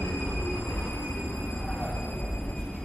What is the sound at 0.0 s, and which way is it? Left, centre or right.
Train, left.